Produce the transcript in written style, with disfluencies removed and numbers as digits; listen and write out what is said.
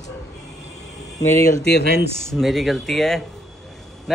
मेरी गलती है फ्रेंड्स, मेरी गलती है।